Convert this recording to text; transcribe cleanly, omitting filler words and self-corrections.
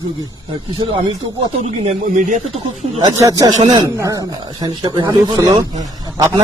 কিসের? আমি তো কত রুগী নেই, মিডিয়াতে তো খুব সুন্দর। আচ্ছা আচ্ছা, শোনেন শাহিন সাহেব, একটু স্লো। আপনার।